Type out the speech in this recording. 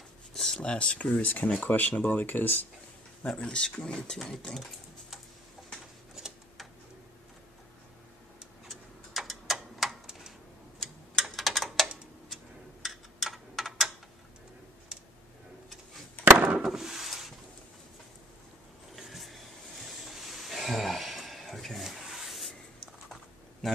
This last screw is kind of questionable because I'm not really screwing it to anything. Okay. Now